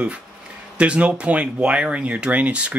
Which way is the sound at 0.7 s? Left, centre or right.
Centre.